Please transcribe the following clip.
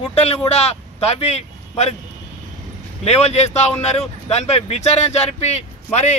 గుట్టలను కూడా తవ్వి మరి లేవల్ చేస్తూ ఉన్నారు. దానిపై విచారణ జరిపి మరి.